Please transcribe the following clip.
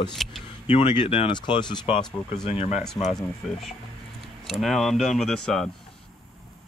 You want to get down as close as possible because then you're maximizing the fish. So now I'm done with this side.